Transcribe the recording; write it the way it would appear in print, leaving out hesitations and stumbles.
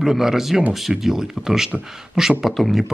На разъемах все делать, потому что, ну, чтобы потом не